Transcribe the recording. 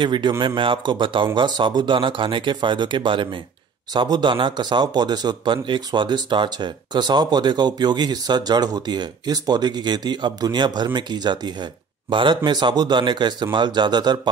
Video में मैं आपको बताऊंगा साबूदाना खाने के फायदों के बारे में। साबूदाना कसाव पौधे से उत्पन्न एक स्वादिष्ट स्टार्च है। कसाव पौधे का उपयोगी हिस्सा जड़ होती है। इस पौधे की खेती अब दुनिया भर में की जाती है। भारत में साबूदाने का इस्तेमाल ज्यादातर।